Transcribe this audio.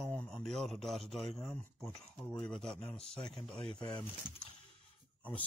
On the Autodata diagram, but I'll worry about that now in a second. I'm